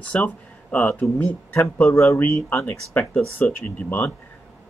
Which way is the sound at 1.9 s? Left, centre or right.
Left.